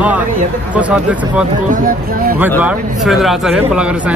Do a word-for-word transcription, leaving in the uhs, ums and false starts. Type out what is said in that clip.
कोषाध्यक्ष पदको उम्मेदवार सुरेन्द्र आचार्य, पलागढ।